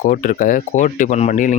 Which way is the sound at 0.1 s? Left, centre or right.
Left.